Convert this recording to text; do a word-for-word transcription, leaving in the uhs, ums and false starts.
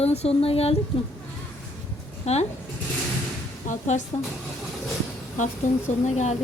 Haftanın sonuna geldik mi? Ha? Alparslan. Haftanın sonuna geldik.